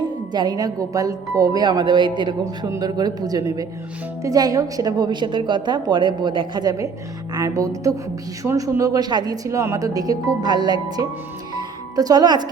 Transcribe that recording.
জানি না গোপাল কবে আমাদের বাড়িতে এরকম সুন্দর করে পুজো নেবে। তো যাই হোক, সেটা ভবিষ্যতের কথা, পরে দেখা যাবে। আর বৌদি তো খুব ভীষণ সুন্দর করে সাজিয়েছিল, আমার তো দেখে খুব ভালো লাগছে। তো চলো আজকে।